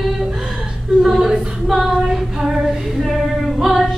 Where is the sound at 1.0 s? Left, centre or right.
Centre.